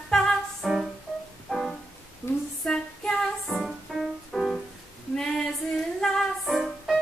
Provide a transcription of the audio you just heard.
Passe ou ça casse, mais hélas.